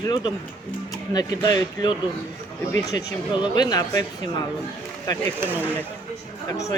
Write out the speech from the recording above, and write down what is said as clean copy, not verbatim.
Льодом накидають льоду більше, ніж половина, а пепсі мало. Так економлять. Так що.